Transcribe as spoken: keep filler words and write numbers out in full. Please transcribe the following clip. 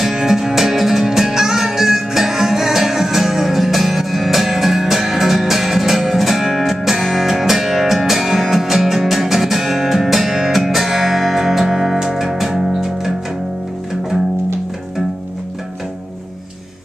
Underground.